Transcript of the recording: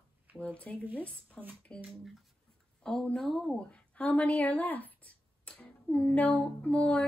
We'll take this pumpkin. Oh no, how many are left? No more.